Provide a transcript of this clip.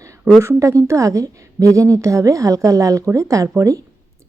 রসুনটা কিন্তু আগে ভেজে নিতে হবে হালকা লাল করে, তারপরেই।